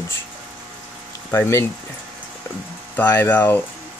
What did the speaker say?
By about